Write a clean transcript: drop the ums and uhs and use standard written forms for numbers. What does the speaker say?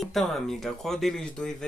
Então, amiga, qual deles dois é